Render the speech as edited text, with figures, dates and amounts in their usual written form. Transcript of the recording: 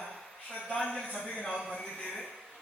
ಶ್ರದ್ಧಾಂಜಲಿ ಸಭೆಗೆ ನಾವು ಬಂದಿದ್ದೇವೆ.